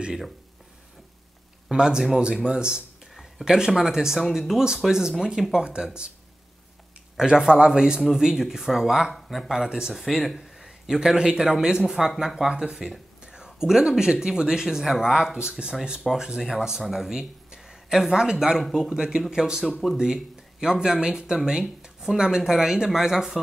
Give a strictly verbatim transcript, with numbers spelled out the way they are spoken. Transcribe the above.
Surgiram. Amados irmãos e irmãs, eu quero chamar a atenção de duas coisas muito importantes. Eu já falava isso no vídeo que foi ao ar, né, para terça-feira, e eu quero reiterar o mesmo fato na quarta-feira. O grande objetivo destes relatos que são expostos em relação a Davi é validar um pouco daquilo que é o seu poder e, obviamente, também fundamentar ainda mais a fama.